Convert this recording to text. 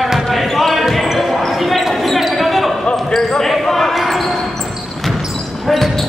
Baseline, I got middle.